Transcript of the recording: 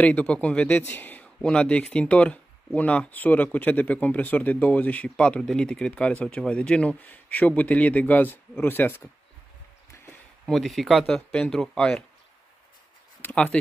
Trei, după cum vedeți, una de extintor, una soră cu cea de pe compresor de 24 de litri, cred că are sau ceva de genul, și o butelie de gaz rusească, modificată pentru aer. Asta.